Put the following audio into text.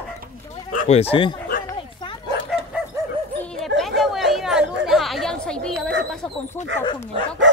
Pues sí. Y depende, voy a ir al lunes allá al Ceibillo a ver si paso consulta con el doctor.